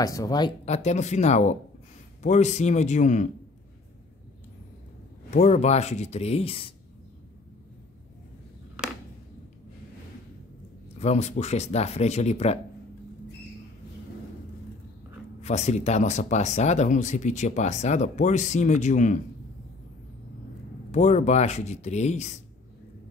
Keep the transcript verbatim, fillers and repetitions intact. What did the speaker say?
Só vai até no final, ó. Por cima de um, por baixo de três. Vamos puxar esse da frente ali pra facilitar a nossa passada. Vamos repetir a passada, ó, por cima de um, por baixo de três.